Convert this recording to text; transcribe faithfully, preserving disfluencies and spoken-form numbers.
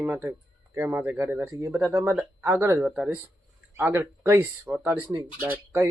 માટે કેમ આજે ઘરે નથી, એ બધા તમારે આગળ જ બતાડીશ, આગળ કહીશ, બતાડીશ નહીં, કહીશ.